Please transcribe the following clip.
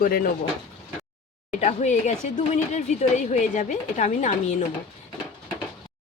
করে নেব। এটা হয়ে গেছে, 2 মিনিটের ভিতরেই হয়ে যাবে। এটা আমি নামিয়ে নেব।